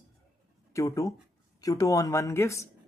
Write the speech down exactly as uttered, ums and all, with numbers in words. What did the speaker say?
Q two. Q two on one gives